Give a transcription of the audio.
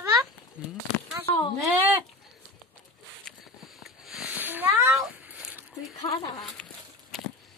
कोई खा रहा।